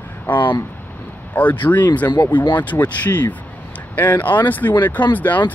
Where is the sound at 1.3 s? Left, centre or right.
Left.